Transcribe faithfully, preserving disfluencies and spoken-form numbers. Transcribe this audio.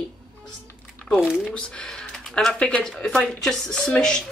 Balls, and I figured if I just smush